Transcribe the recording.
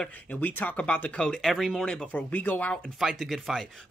And we talk about the code every morning before we go out and fight the good fight.